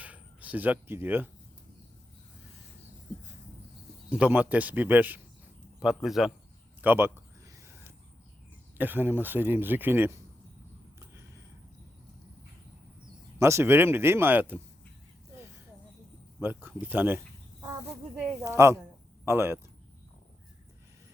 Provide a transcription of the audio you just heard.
Sıcak gidiyor. Domates, biber, patlıcan, kabak. Efendime söyleyeyim zükini. Nasıl verimli değil mi hayatım? Bak bir tane. Aa, bu biberi de Al. Al hayatım.